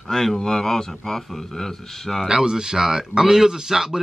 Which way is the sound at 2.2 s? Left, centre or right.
Centre.